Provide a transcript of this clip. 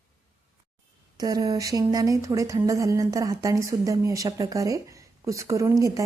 तर शेंगदाणे थोडे थंड झाल्यानंतर हाताने सुद्धा मी अशा प्रकारे कुस्करून घेत आहे.